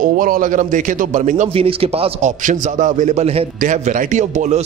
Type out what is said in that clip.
Overall अगर हम देखें तो बर्मिंघम फीनिक्स के पास ऑप्शन ज्यादा अवेलेबल है, they have variety of bowlers.